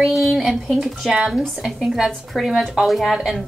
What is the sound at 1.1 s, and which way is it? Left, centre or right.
A woman's voice, centre.